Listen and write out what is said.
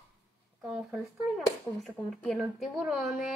Cómo fue la historia, cómo se convirtieron en tiburones.